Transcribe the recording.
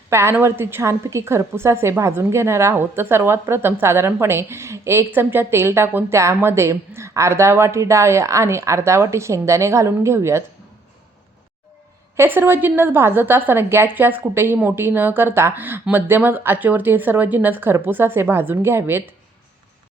पॅनवरती छानपैकी खरपूस असे भाजून घेणार आहोत. तर सर्वात प्रथम साधारणपणे 1 चमचा तेल टाकून त्यामध्ये अर्धा वाटी डाळ आणि अर्धा वाटी शेंगदाणे घालून घेऊयात. हे सर्व जिन्नस भाजत असताना गॅसची आच कुठेही मोठी न करता मध्यमच आचेवरती हे सर्व जिन्नस खरपूस असे भाजून घ्यावेत.